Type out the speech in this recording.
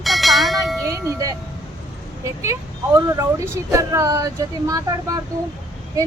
ಕಾರಣ ಏನಿದೆ? ಯಾಕೆ ಅವರು ರೌಡಿ ಶೀಟರ್ ಜೊತೆ ಮಾತಾಡಬಾರ್ದು?